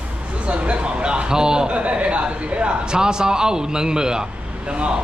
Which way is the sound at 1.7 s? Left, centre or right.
Right.